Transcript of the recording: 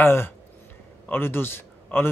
All of those.